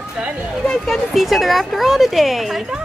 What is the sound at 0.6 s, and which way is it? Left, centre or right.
Speech, centre.